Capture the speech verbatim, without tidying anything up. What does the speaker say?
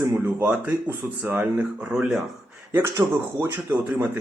Симулювати у соціальних ролях. Якщо ви хочете отримати